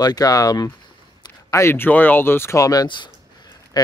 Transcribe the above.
Like, I enjoy all those comments.